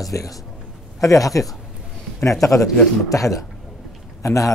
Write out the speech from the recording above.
فيغاس. هذه الحقيقة. إن اعتقدت الولايات المتحدة أنها.